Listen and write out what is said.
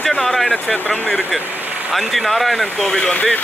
நாராயண கஷேத்திரம்னு இருக்கு. 5 நாராயணன் கோவில் வந்து.